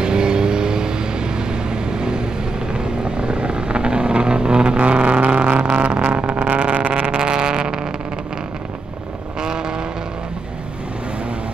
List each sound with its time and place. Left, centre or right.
0.0 s vehicle: right
4.7 s vehicle: right
6.9 s vehicle: right
9.4 s vehicle: right